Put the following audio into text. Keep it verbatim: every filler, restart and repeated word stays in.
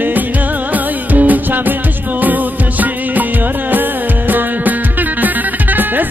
Leylay, çavimiş bu taşıyare.